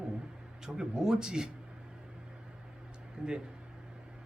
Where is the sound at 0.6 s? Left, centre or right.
Centre.